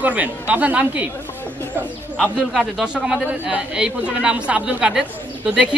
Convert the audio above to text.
করবেন। তো আপনার নাম কি? আব্দুল কাদের। দর্শক, আমাদের এই প্রতিযোগীর নাম হচ্ছে আব্দুল কাদের। তো দেখি।